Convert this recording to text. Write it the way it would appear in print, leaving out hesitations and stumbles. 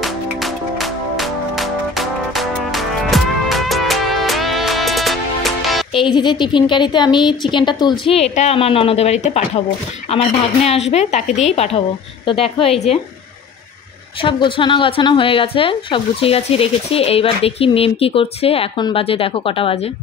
এই যে টিফিন ক্যারিতে আমি চিকেনটা তুলছি, এটা আমার ননদের বাড়িতে পাঠাবো, আমার ভাগ্নে আসবে তাকে দিয়েই পাঠাবো। তো দেখো এই যে সব গোছানো গাছানো হয়ে গেছে, সব গুছিয়ে গাছিয়ে রেখেছি। এইবার দেখি মেম কি করছে। এখন বাজে দেখো কটা বাজে।